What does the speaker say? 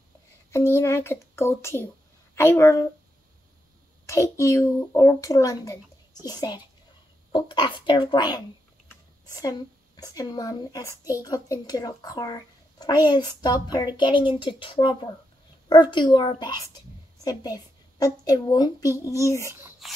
Anneena could go too. "I will take you all to London," she said. "Look after Gran," said Mum as they got into the car. "Try and stop her getting into trouble." "We'll do our best," said Biff, "but it won't be easy."